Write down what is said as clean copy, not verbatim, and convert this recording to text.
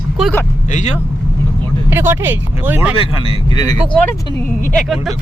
কই এই যে। এটা কটেজ। পড়বে এখানে ঘিরে রেখেছে। করেছে নি এখন তো।